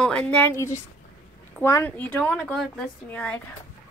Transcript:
And then you just you don't want to go like this, and you're like.